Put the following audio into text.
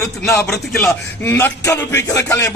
నా బ్రతికిలా నక్కలు పీకిన కలే.